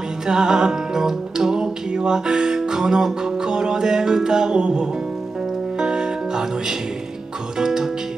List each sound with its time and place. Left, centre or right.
0.3 s music: centre
4.6 s music: right
7.5 s speech: centre